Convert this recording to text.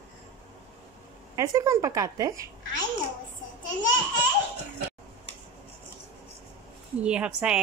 ऐसे कौन पकाते हैं? I know. ये हफ्सा।